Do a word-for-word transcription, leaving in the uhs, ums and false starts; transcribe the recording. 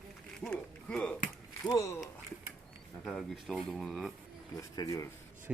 Ne kadar güçlü olduğumuzu gösteriyoruz.